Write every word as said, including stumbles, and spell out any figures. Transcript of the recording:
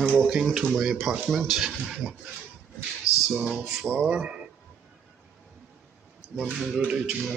I'm walking to my apartment. So far, one hundred eighty-nine.